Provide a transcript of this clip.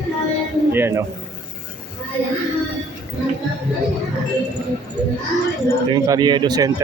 Ayan, oh. Ito yung Carriedo Center.